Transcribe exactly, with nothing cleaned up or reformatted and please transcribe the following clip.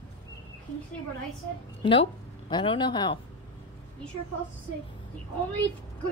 Can you say what I said? Nope. I don't know how. You should supposed to say the only good.